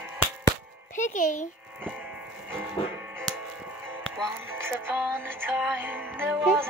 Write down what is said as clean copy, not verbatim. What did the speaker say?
Piggy. Once upon a time there was.